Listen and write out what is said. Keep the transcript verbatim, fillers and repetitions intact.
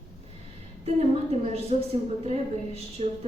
Ти не матимеш зовсім потреби, щоб